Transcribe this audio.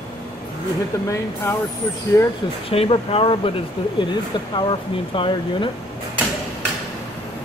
You hit the main power switch here. It says chamber power, but it is the power from the entire unit.